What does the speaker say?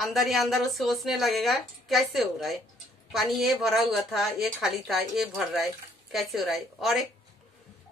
अंदर ही अंदर वो सोचने लगेगा कैसे हो रहा है, पानी ये भरा हुआ था, ये खाली था, ये भर रहा है, कैसे हो रहा है। और एक।